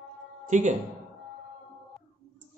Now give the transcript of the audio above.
ठीक है।